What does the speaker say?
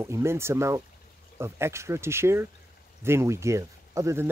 Immense amount of extra to share, then we give. Other than